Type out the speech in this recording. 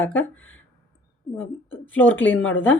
Floor clean ಮಾಡೋದು.